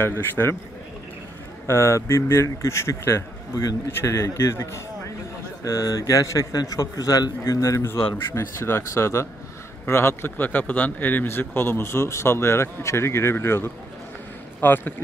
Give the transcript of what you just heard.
Kardeşlerim. Bin bir güçlükle bugün içeriye girdik. Gerçekten çok güzel günlerimiz varmış Mescid-i Aksa'da. Rahatlıkla kapıdan elimizi kolumuzu sallayarak içeri girebiliyorduk. Artık